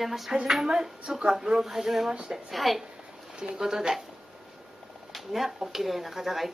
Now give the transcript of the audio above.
そうか、ブログ始めまして。はい。ということでね、お綺麗な方がいっ